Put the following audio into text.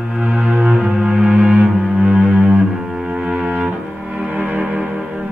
(no speech)